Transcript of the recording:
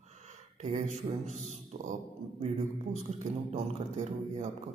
ठीक है स्टूडेंट्स, तो आप वीडियो को पॉज करके नोट डाउन करते रहो, ये आपका।